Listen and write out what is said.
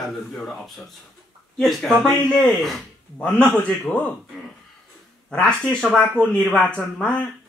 एउटा अवसर छ। तपाईँले भन्न खोजेको राष्ट्रिय सभाको निर्वाचनमा।